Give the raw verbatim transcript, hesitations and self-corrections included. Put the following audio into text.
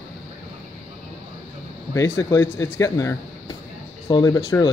Basically, it's, it's getting there, slowly but surely.